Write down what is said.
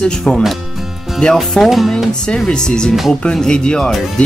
Format. There are four main services in OpenADR.